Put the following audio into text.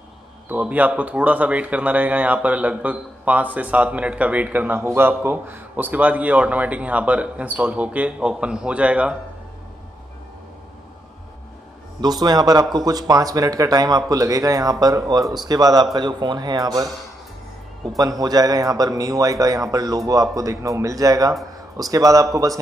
तो अभी आपको थोड़ा सा वेट करना रहेगा, यहाँ पर लगभग 5 से 7 मिनट का वेट करना होगा आपको। उसके बाद ये ऑटोमेटिक यहाँ पर इंस्टॉल होके ओपन हो जाएगा। दोस्तों यहाँ पर आपको कुछ 5 मिनट का टाइम आपको लगेगा यहाँ पर, और उसके बाद आपका जो फ़ोन है यहाँ पर ओपन हो जाएगा। यहाँ पर MIUI का यहाँ पर लोगो आपको देखने को मिल जाएगा। उसके बाद आपको बस